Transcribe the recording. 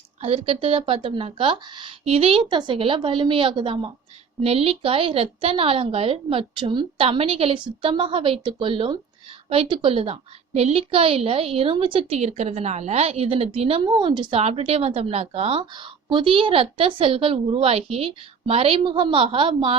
அதற்கடுத்ததாக பார்த்தோம்னாக்கா இதய தசைகளை வலிமையாகுதாமா. நெல்லிக்காய் இரத்த நாளங்கள் மற்றும் தமனிகளை சுத்தமாக வைத்துக்கொள்ளுதான். நெல்லிக்காயில இரும்பு சத்து இருக்கிறதுனால இதனை தினமும் ஒன்று சாப்பிட்டுட்டே வந்தோம்னாக்கா புதிய இரத்த செல்கள் உருவாகி மறைமுகமாக.